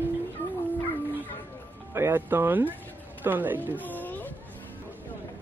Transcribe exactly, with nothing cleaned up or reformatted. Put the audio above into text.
Oh yeah, turn. Turn like this.